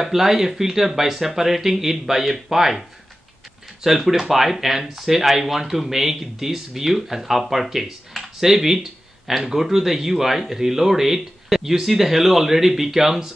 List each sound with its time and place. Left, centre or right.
0.0 s speech: centre
3.8 s speech: centre